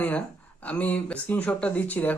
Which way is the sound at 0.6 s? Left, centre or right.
Centre.